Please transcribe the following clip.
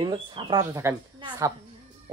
সাপড়াতে থাকেন সাপ।